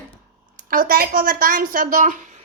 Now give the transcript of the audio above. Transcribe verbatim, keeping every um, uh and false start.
Окей, повертаємося до.